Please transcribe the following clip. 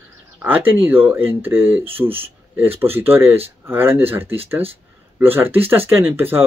Ha tenido entre sus expositores a grandes artistas. Los artistas que han empezado